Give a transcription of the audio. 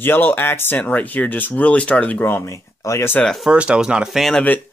Yellow accent right here just really started to grow on me. Like I said, at first I was not a fan of it.